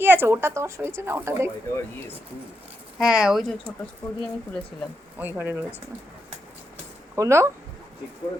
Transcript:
কি আছে ওটা? তোর হয়েছে না ওটা দেখ। এটা আবার ইয়ে স্ক্রু। হ্যাঁ, ওই যে ছোট স্ক্রু দিয়ে আমি খুলেছিলাম, ওই ঘরে রয়েছে না। খোলো। ঠিক করে।